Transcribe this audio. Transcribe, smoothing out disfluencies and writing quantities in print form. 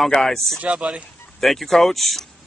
Guys. Good job, buddy. Thank you, Coach.